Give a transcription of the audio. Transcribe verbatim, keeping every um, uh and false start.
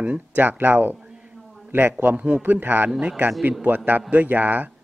ຈາກເຫຼົ້າ ແລະ ຄວາມຮູ້ພື້ນຖານໃນການປິ່ນປົວຕັບດ້ວຍຢາ.